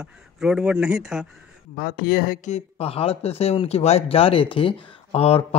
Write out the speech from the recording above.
Road वोड नहीं था। बात यह है कि पहाड़ पे से उनकी वाइफ जा रही थी और।